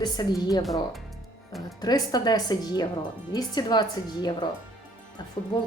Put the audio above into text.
Євро, 310 євро, 220 євро. Футболка.